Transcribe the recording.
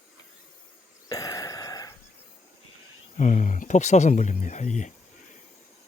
톱사슴벌레입니다. 이게.